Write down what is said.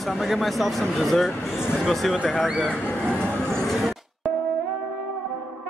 So I'm gonna get myself some dessert. Let's go see what they have there.